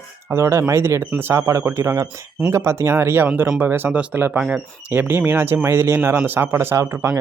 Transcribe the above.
அதோட மைதிலி எடுத்து அந்த சாப்பாடை கொட்டிடுவாங்க. இங்கே பார்த்தீங்கன்னா ரியா வந்து ரொம்பவே சந்தோஷத்தில் இருப்பாங்க. எப்படியும் மீனாட்சியும் மைதிலியும் நேரம் அந்த சாப்பாடை சாப்பிட்ருப்பாங்க.